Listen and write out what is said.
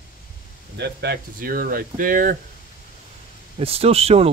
And that's back to zero right there. It's still showing a